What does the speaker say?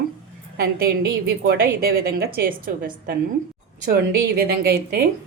అంతే అండి. ఇవి కూడా ఇదే విధంగా చేసి చూపిస్తాను. చూడండి, ఈ విధంగా అయితే.